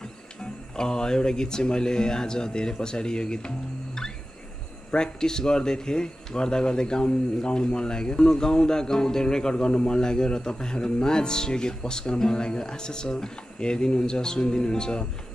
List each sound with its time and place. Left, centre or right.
0.0 s a man's voice: centre